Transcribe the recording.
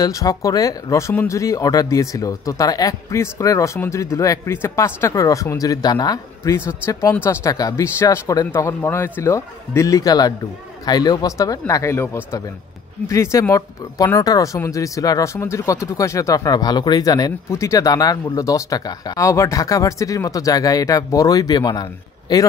শখ করে রসমঞ্জুরি অর্ডার দিয়েছিল, তো তারা এক পিস করে রসমঞ্জুরি দিল। এক পিসে 5টা করে রসমঞ্জুরির দানা, পিস হচ্ছে 50 টাকা। বিশ্বাস করেন, তখন মনে হয়েছিল দিল্লি কা লাড্ডু, খাইলেও পস্তাবেন, না খাইলেও পস্তাবেন। পিসে মোট 15টা রসমঞ্জুরি ছিল। আর রসমঞ্জুরি কতটুকু হয় সেটা তো আপনারা ভালো করেই জানেন। প্রতিটা দানার মূল্য 10 টাকা। আবার ঢাকা ভার্সিটির মতো জায়গায় এটা বড়ই বেমানান। এই।